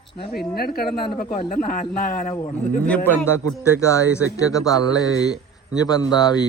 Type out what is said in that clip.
എന്നാ പിന്നെ എടുക്കണം എന്ന് പറഞ്ഞപ്പോ കൊല്ലം നാലെണ്ണാകാനാ പോണത്. ഇനിയിപ്പോ എന്താ, കുട്ടിയൊക്കെ ആയി, സെക്കൊക്കെ തള്ളയായി, ഇനിയിപ്പോ എന്താ?